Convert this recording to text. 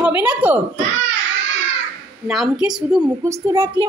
হবে না তো? নামকে শুধু মুখস্থ রাখলে।